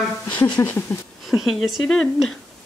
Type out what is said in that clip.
Yes, you did.